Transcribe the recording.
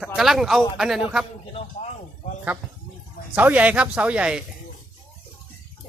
กำลังเอาอันนั้นอยู่ครับ ครับ เสาใหญ่ครับ เสาใหญ่